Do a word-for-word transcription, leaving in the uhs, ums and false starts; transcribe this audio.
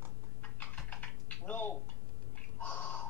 No.